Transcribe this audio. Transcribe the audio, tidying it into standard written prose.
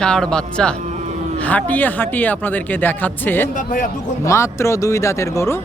ষাঁড় বাচ্চা হাঁটিয়ে হাঁটিয়ে আপনাদেরকে দেখাচ্ছে, মাত্র 2 দাঁতের গরু।